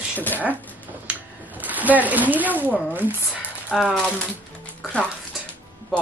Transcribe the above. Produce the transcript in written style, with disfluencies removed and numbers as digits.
Sugar. Well, Emilia wants craft.